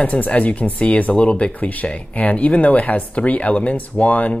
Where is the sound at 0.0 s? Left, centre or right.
Left.